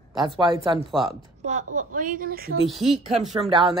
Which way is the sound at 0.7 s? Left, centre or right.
Centre.